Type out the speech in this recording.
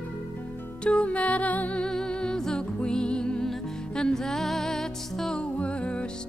To Madam the Queen, and that's the worst.